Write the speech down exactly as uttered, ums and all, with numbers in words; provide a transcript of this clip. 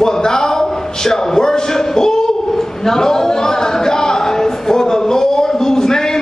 For thou shalt worship who? No, no other God. For the Lord whose name